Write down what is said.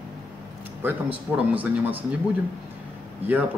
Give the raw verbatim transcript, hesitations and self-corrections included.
Поэтому спором мы заниматься не будем. Я